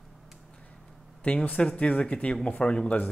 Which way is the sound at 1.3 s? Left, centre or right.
Left.